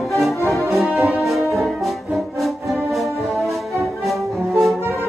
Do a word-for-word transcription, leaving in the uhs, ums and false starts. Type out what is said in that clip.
(no speech)